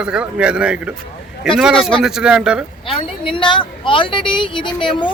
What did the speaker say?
కదా మీ అధినాయకుడు ఎందువల్ల స్పందించలే అంటారు? ఏమండి, నిన్న ఆల్రెడీ ఇది మేము